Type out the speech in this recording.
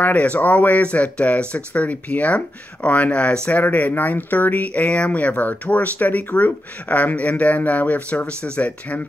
Friday, as always, at 6:30 p.m. On Saturday at 9:30 a.m., we have our Torah study group, and then we have services at 10.